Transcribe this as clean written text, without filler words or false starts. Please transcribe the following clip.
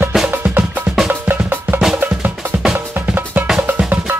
(no speech)